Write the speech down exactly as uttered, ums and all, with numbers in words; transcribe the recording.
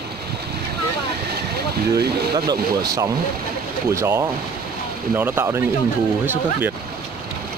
Dưới tác động của sóng, của gió thì nó đã tạo ra những hình thù hết sức khác biệt.